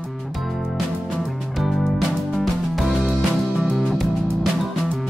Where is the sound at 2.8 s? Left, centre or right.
Centre.